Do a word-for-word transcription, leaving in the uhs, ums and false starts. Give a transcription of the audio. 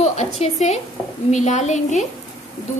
तो अच्छे से मिला लेंगे। दूध।